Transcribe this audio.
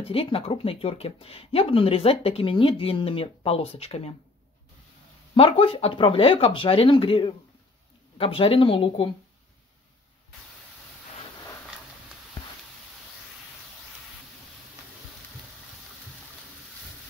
Тереть на крупной терке. Я буду нарезать такими недлинными полосочками. Морковь отправляю к обжаренному луку.